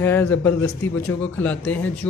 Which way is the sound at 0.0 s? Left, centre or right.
Centre.